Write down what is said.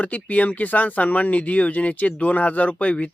PM किसान सन्मान निधी योजनेचे 2000 रुपये.